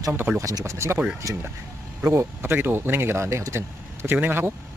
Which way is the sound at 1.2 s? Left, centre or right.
Right.